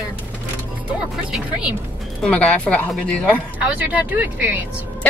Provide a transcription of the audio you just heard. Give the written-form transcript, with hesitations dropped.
Store Krispy Kreme. Oh my god, I forgot how good these are. How was your tattoo experience? It